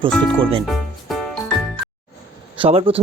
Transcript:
প্রস্তুত করবেন। সবার প্রথমে।